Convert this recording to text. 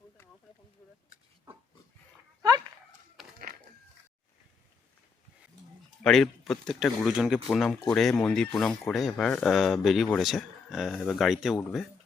বাড়ির প্রত্যেকটা গুরুজনকে প্রণাম করে, মন্দির প্রণাম করে এবার বেরিয়ে পড়েছে। এবার গাড়িতে উঠবে।